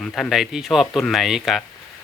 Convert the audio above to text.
ท่านใดที่ชอบต้นไหนก็